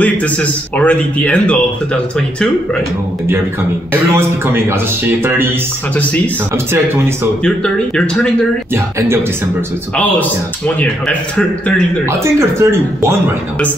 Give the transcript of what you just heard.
Believe this is already the end of 2022, right? I know. We are becoming, everyone's becoming 아저씨, 30s. 아저씨s? I'm still at 20, so. You're 30? You're turning 30? Yeah, end of December, so it's okay. Oh, yeah. 1 year after turning 30. I think you're 31 right now. That's